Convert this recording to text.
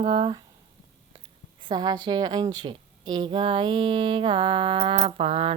680. एगा एगा.